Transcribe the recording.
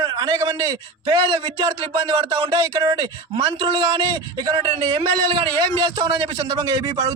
అనేక మంది పేద విద్యార్థులు ఇబ్బంది పడుతూ ఉంటే ఇక్కడ మంత్రులు కానీ ఇక్కడ ఎమ్మెల్యేలు కానీ ఏం చేస్తా ఉన్నారని చెప్పి సందర్భంగా ఏబీపీ.